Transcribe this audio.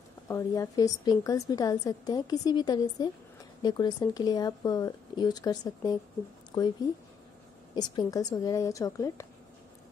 और या फिर स्प्रिंकल्स भी डाल सकते हैं। किसी भी तरह से डेकोरेशन के लिए आप यूज कर सकते हैं कोई भी स्प्रिंकल्स वगैरह या चॉकलेट।